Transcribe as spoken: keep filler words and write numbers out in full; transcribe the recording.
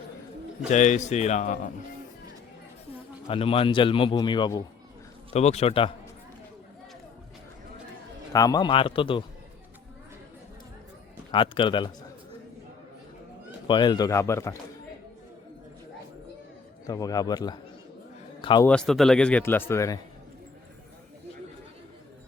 जय श्रीराम. हनुमान जन्मभूमी. बाबू, तो बघ छोटा. थांबा, मारतो तो. हात कर त्याला, पळेल तो, घाबरणार तो. बघ, घाबरला. खाऊ असतं तर लगेच घेतलं असतं त्याने.